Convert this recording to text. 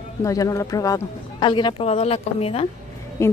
No, yo no lo he probado. ¿Alguien ha probado la comida?